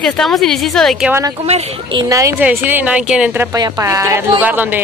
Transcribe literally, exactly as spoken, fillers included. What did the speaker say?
Estamos indecisos de qué van a comer y nadie se decide y nadie quiere entrar para allá, para el lugar donde